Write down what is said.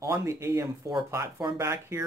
On the AM4 platform back here.